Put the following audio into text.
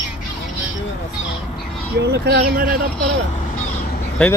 Yo'lni qirog'idan haydab boraman.